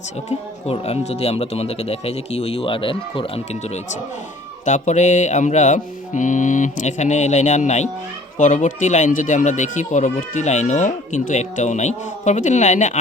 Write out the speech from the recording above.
ওকে, কোরআন যদি আমরা তোমাদেরকে দেখাই যে QURN কোরআন কিন্তু রয়েছে। তারপরে আমরা এখানে লাইনে আর নাই। পরবর্তী লাইন যদি আমরা দেখি, পরবর্তী লাইনও কিন্তু একটাও নাই। পরবর্তী লাইনে।